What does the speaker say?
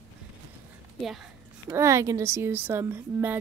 Yeah, I can just use some magic.